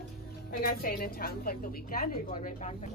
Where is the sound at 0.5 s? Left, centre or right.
Left.